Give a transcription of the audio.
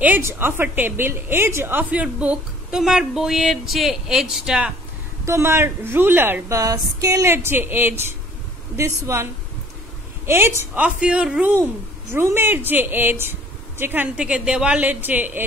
Edge of a table, edge of your book, তোমার বইয়ের যে এজটা, তোমার রুলার বা স্কেলের যে edge, this one. Edge of your room, রুমের যে এজ, যেখান থেকে দেওয়ালের যে।